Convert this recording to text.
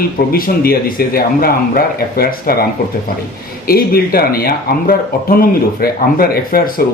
Provision দিয়া দিছে যে আমরা আমরার অ্যাফেয়ার্সটা রান করতে পারি। এই বিলটা আনিয়া আমরার অটোনমির উপরে, আমরার অ্যাফেয়ার্সের।